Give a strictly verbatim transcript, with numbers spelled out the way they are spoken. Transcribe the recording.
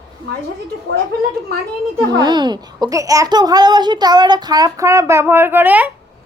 মাঝে সাঝে একটু করে ফেললে একটু মানিয়ে নিতে হয়। হুম, ওকে এত ভালোবাসি, তাও একটা খারাপ খারাপ ব্যবহার করে।